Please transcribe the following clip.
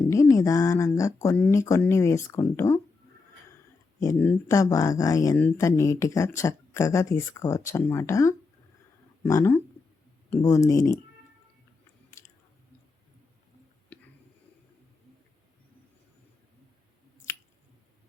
నిదానంగా కొన్ని కొన్ని వేసుకుంటూ ఎంత బాగా ఎంత నీట్గా చక్కగా తీసుకోవచ్చు అన్నమాట మనం బూందీని.